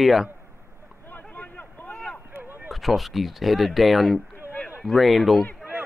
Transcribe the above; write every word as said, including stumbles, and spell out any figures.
Here. Kotrovsky's headed down. Randall.